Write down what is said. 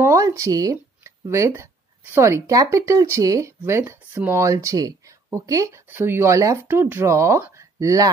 Small j with, sorry, capital J with small j. Okay, so you all have to draw line.